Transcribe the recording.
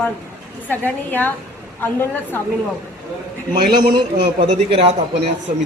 की सगळ्यांनी या आंदोलनात सामील व्हावं. महिला म्हणून पदाधिकारी आहात आपण या समिती.